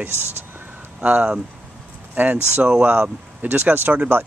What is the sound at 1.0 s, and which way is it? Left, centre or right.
Speech, right.